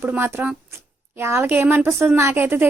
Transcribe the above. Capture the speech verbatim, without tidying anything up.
మాత్రం వాళ్ళకి ఏమనిపిస్తుంది నాకైతే.